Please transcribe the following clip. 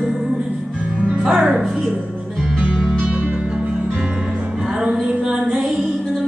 And firm feeling women. I don't need my name in the